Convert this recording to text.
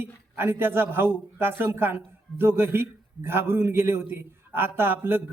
आणि त्याचा भाऊ कासम खान दोघंही घाबरून गेले होते. आता आपलं.